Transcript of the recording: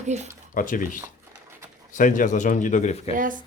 Oczywiście. Sędzia zarządzi dogrywkę. Jest.